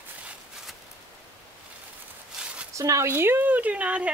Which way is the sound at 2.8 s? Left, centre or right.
Right.